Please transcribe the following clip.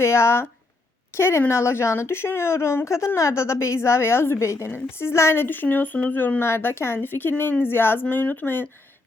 Veya Kerem'in alacağını düşünüyorum. Kadınlarda da Beyza veya Zübeyde'nin. Sizler ne düşünüyorsunuz yorumlarda kendi fikirlerinizi yazmayı unutmayın.